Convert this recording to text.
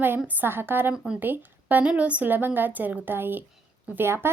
సహకారం ఉంటే పనులు సులభంగా జరుగుతాయి. వ్యాపార.